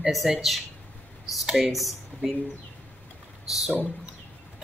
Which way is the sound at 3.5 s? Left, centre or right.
Centre.